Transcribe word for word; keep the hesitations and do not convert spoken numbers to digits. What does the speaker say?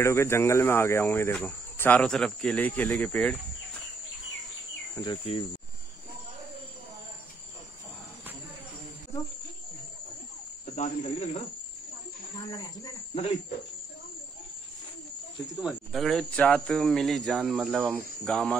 पेड़ों के जंगल में आ गया हूँ। ये देखो चारों तरफ केले ही केले के पेड़, जो कि दांत निकल गई नकली। दगड़े चात मिली जान, मतलब हम गामा।